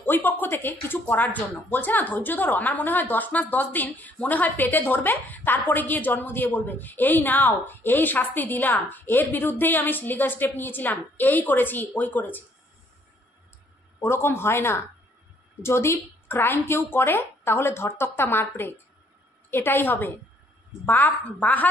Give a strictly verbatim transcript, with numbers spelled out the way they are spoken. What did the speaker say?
ওই পক্ষ থেকে কিছু করার জন্য। বলছে না ধৈর্য ধরো, আমার মনে হয় দশ মাস দশ দিন মনে হয় পেটে ধরবে, তারপরে গিয়ে জন্ম দিয়ে বলবে এই নাও, এই শাস্তি দিলাম, এর বিরুদ্ধেই আমি লিগাল স্টেপ নিয়েছিলাম, এই করেছি ওই করেছি। ওরকম হয় না। যদি ক্রাইম কেউ করে তাহলে ধরতক্তা মারপ্রেক, এটাই হবে। বা বা।